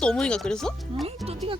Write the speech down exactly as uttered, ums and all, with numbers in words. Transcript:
또 어머니가 그랬어? 응? 또띠가.